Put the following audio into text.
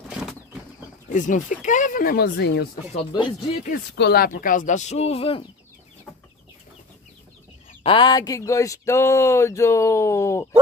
Eles não ficavam, né, mozinho? Só 2 dias que eles ficou lá por causa da chuva. Ah, que gostoso!